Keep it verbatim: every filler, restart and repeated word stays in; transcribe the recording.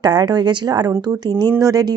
Tired হয়ে গেছিলো। আর অন্তু তিন দিন ধরে।